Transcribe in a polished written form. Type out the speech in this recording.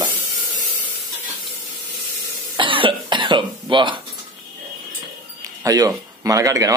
అబ్బా అయ్యో మనకాడికైనా.